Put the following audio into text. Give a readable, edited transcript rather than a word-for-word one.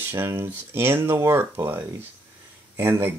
In the workplace and the